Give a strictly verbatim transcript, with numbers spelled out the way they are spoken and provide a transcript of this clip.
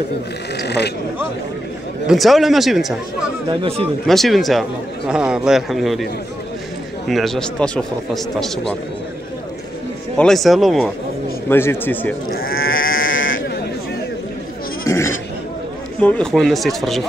تبارك الله. بنتها ولا ماشي بنتها؟ لا ماشي بنتها. ماشي بنتها. آه الله يرحم الوالدين. النعجه ستاش وخروفه ستاش تبارك الله. والله يسهل الأمور، الله يجيب التيسير. المهم اخوان الناس يتفرجوا.